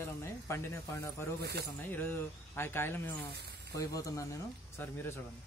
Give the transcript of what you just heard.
ఉన్నాయి, పండిన పరువుకు వచ్చేసి ఉన్నాయి. ఈరోజు ఆ కాయలు మేము కోయిపోతున్నాను నేను. సార్ మీరే చూడండి.